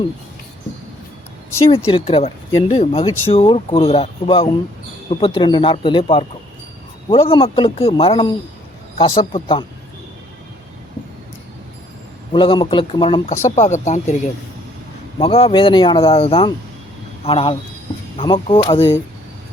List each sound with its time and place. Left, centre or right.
1.9 s speech: left
12.3 s speech: left
15.2 s speech: left